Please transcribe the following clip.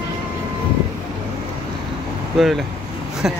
Böyle.